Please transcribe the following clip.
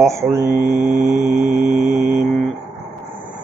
الرحيم.